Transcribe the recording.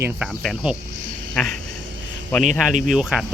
พียง 360,000อ่ะ วันนี้ถ้ารีวิวขาด